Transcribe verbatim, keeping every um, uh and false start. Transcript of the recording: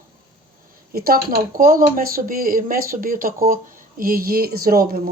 І так навколо ми собі, ми собі тако її зробимо.